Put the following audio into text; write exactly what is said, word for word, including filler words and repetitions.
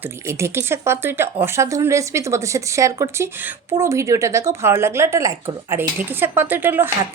এই ঢেঁকি শাক পাতুরিটা অসাধারণ রেসিপি তোমাদের সাথে শেয়ার করছি। পুরো ভিডিওটা দেখো, ভালো লাগলে একটা লাইক করো। আর এই ঢেঁকি শাক পাতুরিটা হলো হাতে।